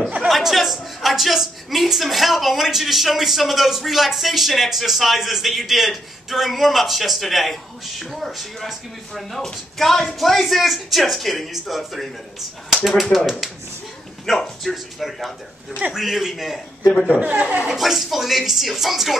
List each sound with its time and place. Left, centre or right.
0.3 s a woman's voice: centre
17.1 s speech: right
17.6 s a woman's voice: centre